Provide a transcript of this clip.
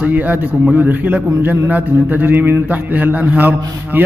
سيئاتكم ويدخلكم جنات تجري من تحتها الأنهار.